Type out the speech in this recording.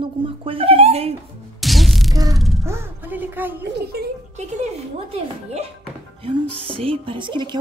Alguma coisa que ele veio buscar. Ah, olha, ele caiu. O que que ele viu a TV? Eu não sei, parece que ele quer